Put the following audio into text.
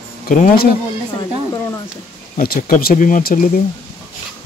Corona से? Corona से। अच्छा, कब से बीमार चल रहे थे?